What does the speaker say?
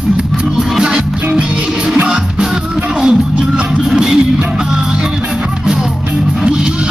Would you like to be my lover? Would you like to be mine? Would you